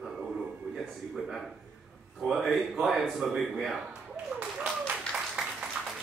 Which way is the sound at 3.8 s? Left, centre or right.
Centre.